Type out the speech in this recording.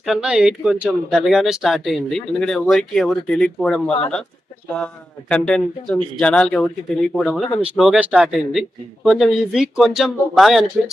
కన్నా 8 కొంచెం డల్ గానే స్టార్ట్ అయింది. ఎందుకంటే ఎవరికి ఎవరు తెలియకపోవడం వలన, కంటెంట్ జనాలకి ఎవరికి తెలియకపోవడం వల్ల కొంచెం స్లోగా స్టార్ట్ అయింది. కొంచెం ఈ వీక్ కొంచెం బాగా అనిపించింది.